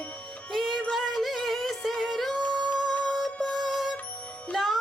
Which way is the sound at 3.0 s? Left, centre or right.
Centre.